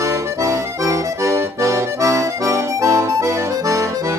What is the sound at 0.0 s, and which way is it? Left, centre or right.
Accordion, right.